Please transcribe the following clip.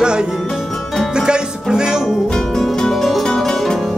De quem se perdeu.